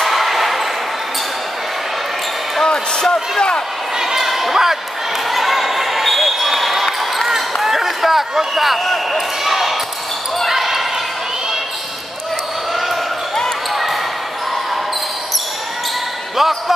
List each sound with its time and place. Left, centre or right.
0.0 s basketball bounce: centre
2.6 s speech: left
4.0 s basketball bounce: centre
16.3 s speech: centre